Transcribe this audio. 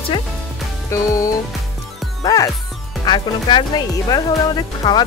তো ব্যাস, আর কোনো কাজ নেই। এবার হবে আমাদের খাওয়া।